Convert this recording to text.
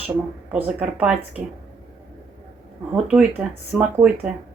По-закарпатськи. Готуйте, смакуйте.